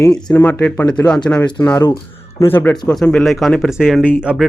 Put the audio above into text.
Cinema trade పండితులు అంచనా వేస్తున్నారు. న్యూస్ అప్డేట్స్ కోసం బెల్ ఐకాన్ని ప్రెస్ చేయండి. అప్డేట్.